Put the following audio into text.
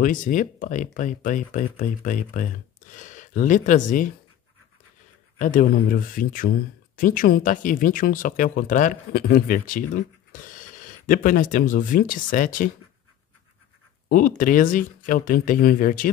2, epa, epa, epa, epa, epa, epa, epa. Letra Z. Cadê o número 21? 21 tá aqui, 21, só que é o contrário, invertido. Depois nós temos o 27, o 13, que é o 31 invertido.